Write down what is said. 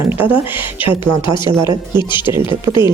Da çay plantasiyaları yetişdirildi. Bu da.